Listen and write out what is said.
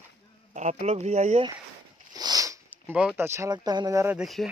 आप लोग भी आइए, बहुत अच्छा लगता है नज़ारा। देखिए।